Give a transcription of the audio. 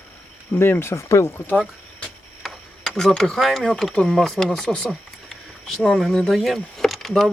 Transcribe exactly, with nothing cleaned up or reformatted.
Дивимося в пилку, так? Запихаємо його, тут, тут масло насоса. Шланг не даємо. Дав.